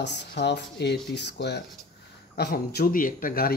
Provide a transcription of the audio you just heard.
Half a t square. এখন যদি একটা গাড়ি